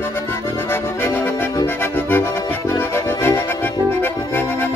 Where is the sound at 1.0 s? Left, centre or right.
Left.